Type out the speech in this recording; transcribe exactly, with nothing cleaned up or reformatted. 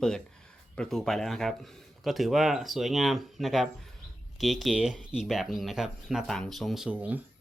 เปิดประตูไปแล้วนะครับ ก็ถือว่าสวยงามนะครับ เก๋ๆอีกแบบหนึ่งนะครับ หน้าต่างทรงสูง